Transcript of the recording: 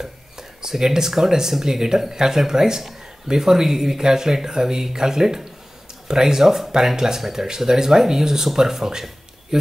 So getDiscount is simply a getter, calculate price. Before we calculate price of parent class method. So that is why we use a super function.